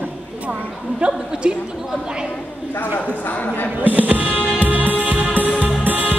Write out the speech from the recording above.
Trước mình có 9 cái đứa con gái. Sao là thứ sáu?